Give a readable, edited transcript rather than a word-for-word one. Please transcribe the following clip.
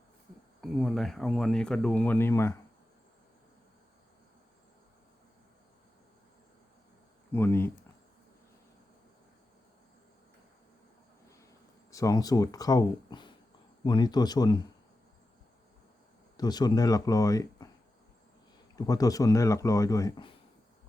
งวดอะไรเอางวดนี้ก็ดูงวดนี้มา งวดนี้ สองสูตรเข้า งวดนี้ตัวชน ตัวชนได้หลักร้อย เฉพาะตัวชนได้หลักร้อยด้วย